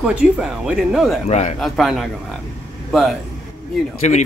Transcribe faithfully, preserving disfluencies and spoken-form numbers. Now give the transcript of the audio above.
What you found. We didn't know that. Right. That's probably not gonna happen. But, you know. Too many.